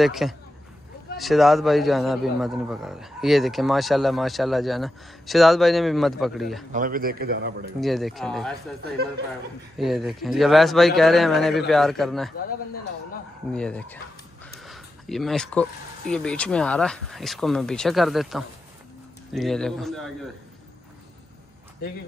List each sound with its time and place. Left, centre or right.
0.0 s a man's voice: centre
6.7 s speech: right
7.8 s a man's voice: centre
9.8 s a man's voice: centre
13.5 s a man's voice: centre
14.4 s a sound: centre
16.1 s a man's voice: centre